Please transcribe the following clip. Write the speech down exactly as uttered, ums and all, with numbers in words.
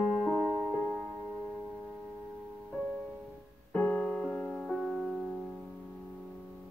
(no speech)